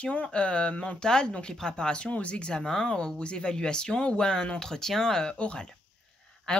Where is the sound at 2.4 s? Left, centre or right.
Centre.